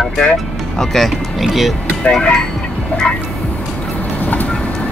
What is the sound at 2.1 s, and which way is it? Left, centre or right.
Speech, centre.